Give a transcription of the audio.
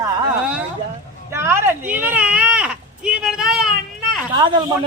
யார நீ? இவர்தான் என் அண்ணன். காதல்.